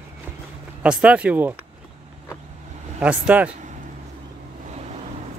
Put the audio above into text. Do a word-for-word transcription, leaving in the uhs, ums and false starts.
Оставь его. Оставь.